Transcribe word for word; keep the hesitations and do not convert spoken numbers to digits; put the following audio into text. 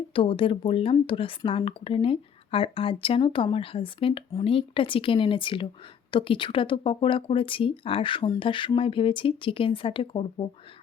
তো ওদের বললাম তোরা স্নান করে নে। আর আজ জানো তো আমার হাজব্যান্ড অনেকটা চিকেন এনেছিল, তো কিছুটা তো পকোড়া করেছি, আর সন্ধ্যার সময় ভেবেছি চিকেন সাটে করব।